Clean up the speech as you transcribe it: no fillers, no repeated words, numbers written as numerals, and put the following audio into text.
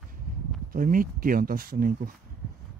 Toi mikki on tossa niinku.